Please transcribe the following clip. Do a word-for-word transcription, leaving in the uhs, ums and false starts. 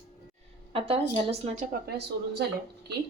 आता ह्या लसणाच्या पाकळ्या सोलून झाल्या की.